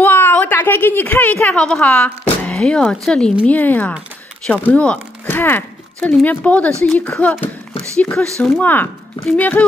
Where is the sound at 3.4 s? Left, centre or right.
Left.